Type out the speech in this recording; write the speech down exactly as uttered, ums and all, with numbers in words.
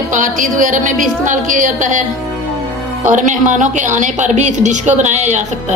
Parties वगैरह में भी इस्तेमाल किया जाता है और मेहमानों के आने पर भी इस डिश को बनाया जा सकता है।